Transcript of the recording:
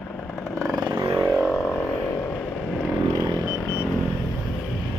(no speech)